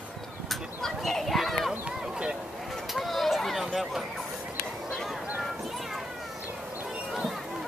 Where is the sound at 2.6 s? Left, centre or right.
Centre.